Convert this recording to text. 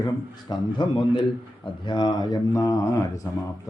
സ്കന്ധം 1 അധ്യായം 4 സമാപ്തം.